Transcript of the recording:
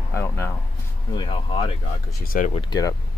I don't know really how hot it got because she said it would get up.